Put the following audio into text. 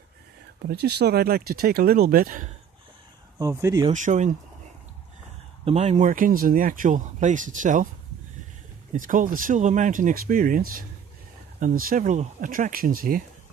But I just thought I'd like to take a little bit of video showing the mine workings and the actual place itself. It's called the Silver Mountain Experience, and there's several attractions here.